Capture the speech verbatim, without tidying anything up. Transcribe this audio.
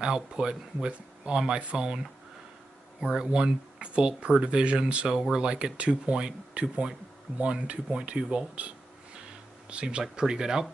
Output with on my phone. We're at one volt per division, so we're like at two point two point one, two point two volts. Seems like pretty good output.